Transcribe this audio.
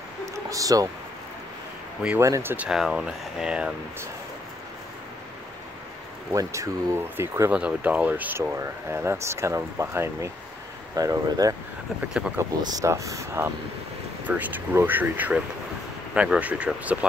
So we went into town and went to the equivalent of a dollar store, and that's kind of behind me, right over there. I picked up a couple of stuff. First grocery trip, not grocery trip, supply.